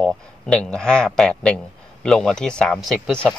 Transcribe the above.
1581 ลงวันที่ 30 พฤษภ